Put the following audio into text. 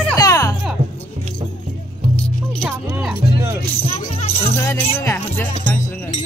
ओहो नों रोङा, हरदो, आंसो रोङो।